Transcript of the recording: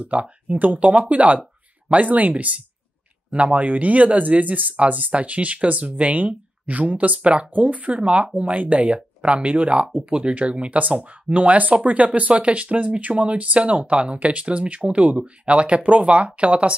Tá? Então toma cuidado. Mas lembre-se, na maioria das vezes as estatísticas vêm juntas para confirmar uma ideia, para melhorar o poder de argumentação. Não é só porque a pessoa quer te transmitir uma notícia não, tá? Não quer te transmitir conteúdo. Ela quer provar que ela tá